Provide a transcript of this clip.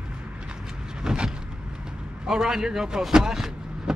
Oh, Ryan, your GoPro's flashing.